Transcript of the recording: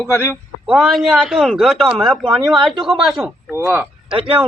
શું કર્યું? કોણ આ તો ઊંઘ્યો તો હમણાં પાણી વાળતું કે પાછું. ઓવા. એટલે.